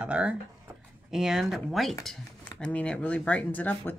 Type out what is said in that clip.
And white. I mean, it really brightens it up with